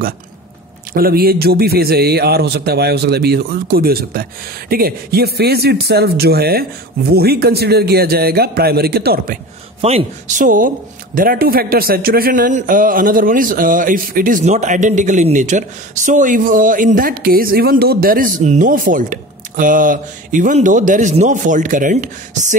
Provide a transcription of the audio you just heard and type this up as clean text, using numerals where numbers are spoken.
मतलब ये जो भी फेज है, ये आर हो सकता है, वाई हो सकता है, बी, कोई भी हो सकता है, ठीक है। ये फेज इटसेल्फ जो है वो ही कंसिडर किया जाएगा प्राइमरी के तौर पे। Fine. So there are two factors, saturation and another one is if it is not identical in nature. So if in that case, even though there is no fault, current,